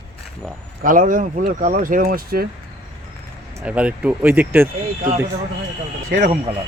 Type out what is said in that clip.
বাহ। কালার যেমন ফুলের কালার সেরকম হচ্ছে। এবার একটু ওই দিকটা একটু দেখি। সেরকম কালার।